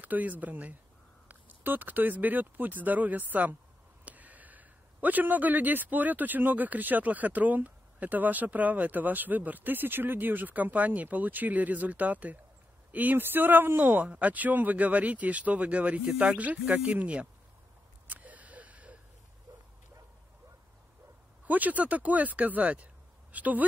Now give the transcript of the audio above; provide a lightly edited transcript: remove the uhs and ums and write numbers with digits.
Кто избранный. Тот, кто изберет путь здоровья сам. Очень много людей спорят, очень много кричат лохотрон. Это ваше право, это ваш выбор. Тысячи людей уже в компании получили результаты. И им все равно, о чем вы говорите и что вы говорите, так же, как и мне. Хочется такое сказать, что вы